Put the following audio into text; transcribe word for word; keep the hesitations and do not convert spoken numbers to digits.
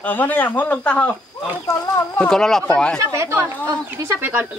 Ờ mà nó làm hết lông tao. Nó có lo lo bỏ. Đi sắp bé tôi. Đi sắp bé còn.